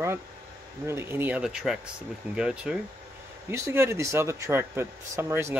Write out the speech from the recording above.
Aren't really any other tracks that we can go to. We used to go to this other track, but for some reason